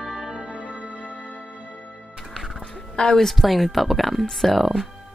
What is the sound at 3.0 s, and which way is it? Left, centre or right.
Speech, centre.